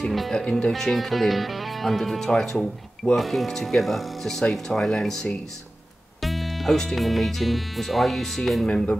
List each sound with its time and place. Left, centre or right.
0.0 s music: centre
0.3 s speech: centre
8.6 s speech: centre